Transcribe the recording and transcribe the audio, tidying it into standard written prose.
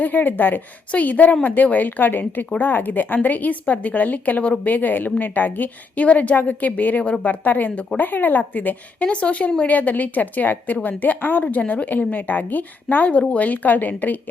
ಹೇಳಿದ್ದಾರೆ. ಸೊ ಇದರ ಮಧ್ಯೆ wild card entry ಕೂಡ ಆಗಿದೆ. ಅಂದರೆ ಈ ಸ್ಪರ್ಧಿಗಳಲ್ಲಿ ಕೆಲವರು ಬೇಗ ಎಲಿಮಿನೇಟ್ ಆಗಿ ಇವರ ಜಾಗಕ್ಕೆ ಬೇರೆಯವರು ಬರ್ತಾರೆ ಎಂದು ಕೂಡ ಹೇಳಲಾಗ್ತಿದೆ. ಇನ್ನು ಸೋಷಿಯಲ್ ಮೀಡಿಯಾದಲ್ಲಿ ಚರ್ಚೆ ಆಗ್ತಿರುವಂತೆ ಆರು ಜನರು ಎಲಿಮಿನೇಟ್ ಆಗಿ ನಾಲ್ವರು wild card entry.